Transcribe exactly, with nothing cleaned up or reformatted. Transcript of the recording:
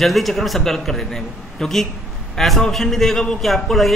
जल्दी चक्कर में सब गलत कर देते हैं वो, क्योंकि ऐसा ऑप्शन नहीं देगा वो कि आपको लगे।